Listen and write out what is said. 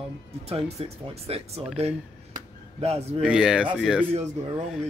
The time 6.6. So then that's where that's the videos go wrong.